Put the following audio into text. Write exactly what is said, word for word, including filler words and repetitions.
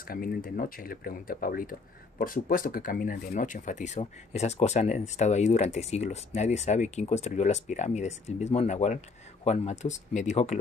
Caminen de noche?, le pregunté a Pablito. Por supuesto que caminan de noche, enfatizó. Esas cosas han estado ahí durante siglos. Nadie sabe quién construyó las pirámides. El mismo nahual Juan Matus me dijo que